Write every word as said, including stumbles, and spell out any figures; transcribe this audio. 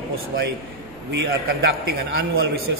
Why we are conducting an annual research.